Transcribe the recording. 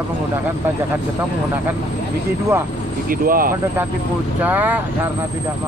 Menggunakan tanjakan Gentong menggunakan gigi 2. Gigi 2. Mendekati puncak karena tidak